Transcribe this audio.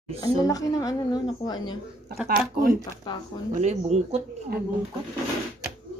Ang lalaki ng ano no, nakuha niya. Taktakon. Taktakon. Ano yung bungkot? Ay, bungkot.